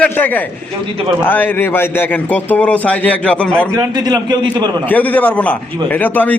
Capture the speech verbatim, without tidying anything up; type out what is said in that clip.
টাকায়। কেউ দিতে পারবে না। আরে ভাই, দেখেন কত বড় সাইজে এক আপনার গ্যারান্টি দিলাম, কেউ দিতে পারবে না। কেউ দিতে পারবো না। জি ভাই। এটা তো আমি।